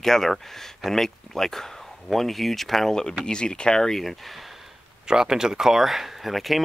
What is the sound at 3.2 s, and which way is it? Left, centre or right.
Speech, left.